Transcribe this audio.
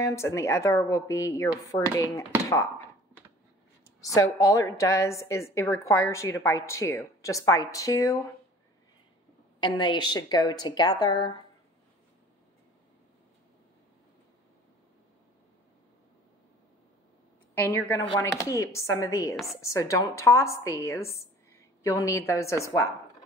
And the other will be your fruiting top. So all it does is it requires you to buy two. Just buy two, and they should go together. And you're going to want to keep some of these. So don't toss these. You'll need those as well.